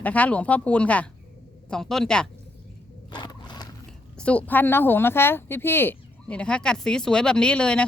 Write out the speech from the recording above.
นะคะ หลวงพ่อพูนค่ะ สองต้นจ้ะ สุพรรณหงส์นะคะ พี่ๆนี่นะคะ กัดสีสวยแบบนี้เลยนะ